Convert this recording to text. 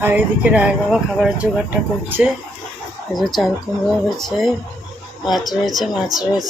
আর এদিকে রায়ের বাবা খাবারের জোগাড়টা করছে। এই যে চাল কুমড়ো হয়েছে, ভাত রয়েছে, মাছ রয়েছে।